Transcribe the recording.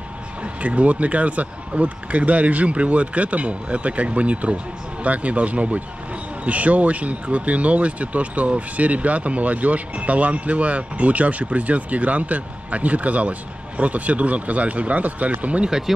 Как бы вот, мне кажется, вот когда режим приводит к этому, это как бы не true. Так не должно быть. Еще очень крутые новости, то, что все ребята, молодежь, талантливая, получавшие президентские гранты, от них отказалась. Просто все дружно отказались от грантов, сказали, что мы не хотим.